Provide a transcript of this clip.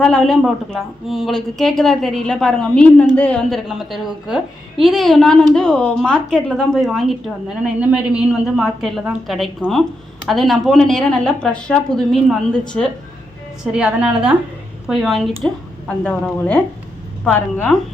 மசாலாவிலையும் போட்டுக்கலாம். உங்களுக்கு கேட்குதா தெரியல பாருங்கள். மீன் வந்து வந்திருக்கு நம்ம தெருவுக்கு. இது நான் வந்து மார்க்கெட்டில் தான் போய் வாங்கிட்டு வந்தேன். ஏன்னா இந்த மாதிரி மீன் வந்து மார்க்கெட்டில் தான் கிடைக்கும். அது நான் போன நேரம் நல்லா ஃப்ரெஷ்ஷாக புது மீன் வந்துச்சு. சரி, அதனால தான் போய் வாங்கிட்டு வந்த உறவுகளே. பாருங்கள்.